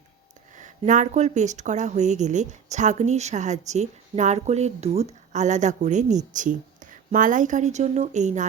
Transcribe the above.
নারকোল পেস্ট করা হয়ে গেলে ছাঁকনির সাহায্যে নারকোলের দুধ আলাদা করে নিচ্ছি। মালাইকারির জন্য এই।